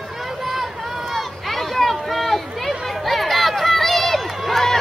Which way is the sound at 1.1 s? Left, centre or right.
Centre.